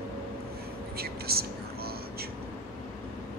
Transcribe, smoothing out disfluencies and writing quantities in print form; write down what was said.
You keep this in your lodge.